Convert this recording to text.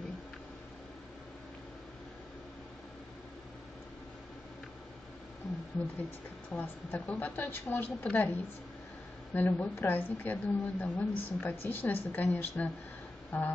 Смотрите, как классно. Такой батончик можно подарить на любой праздник, я думаю, довольно симпатично, если, конечно,